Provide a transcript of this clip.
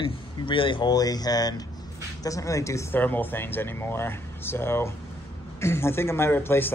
Really holey and doesn't really do thermal things anymore. So I think I might replace the